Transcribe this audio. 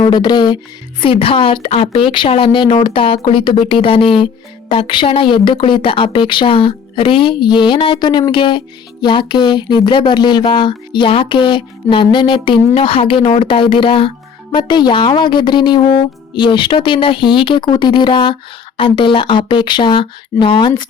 ನೋಡಿದ್ರೆ ಸಿದ್ಧಾರ್ಥ್ ಅಪೇಕ್ಷಾಳನ್ನೇ ನೋಡ್ತಾ ಕುಳಿತು ಬಿಟ್ಟಿದ್ದಾನೆ. ತಕ್ಷಣ ಎದ್ದು ಕುಳಿತ ಅಪೇಕ್ಷಾ, ರೀ ಏನಾಯ್ತು ನಿಮ್ಗೆ? ಯಾಕೆ ನಿದ್ರೆ ಬರ್ಲಿಲ್ವಾ? ಯಾಕೆ ನನ್ನನ್ನೇ ತಿನ್ನೋ ಹಾಗೆ ನೋಡ್ತಾ ಇದ್ದೀರಾ? ಮತ್ತೆ ಯಾವಾಗ ಎದ್ರಿ ನೀವು? ಎಷ್ಟೊತ್ತಿಂದ ಹೀಗೆ ಕೂತಿದ್ದೀರಾ ಅಂತೆಲ್ಲ ಅಪೇಕ್ಷಾ ನಾನ್.